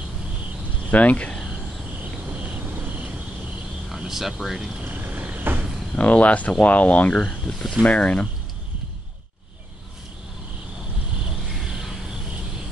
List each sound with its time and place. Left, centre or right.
0.8 s speech: left
2.3 s cricket: right
4.1 s speech: centre
4.8 s frog: right
5.4 s a sound: right
5.9 s speech: left